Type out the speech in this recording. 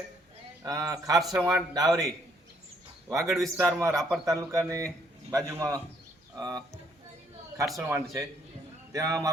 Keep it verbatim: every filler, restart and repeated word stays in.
અ, ખારસવાણ ડાવરી વાગડ વિસ્તારમાં રાપર તાલુકાની બાજુમાં અ, ખારસવાંડ છે, ત્યાં.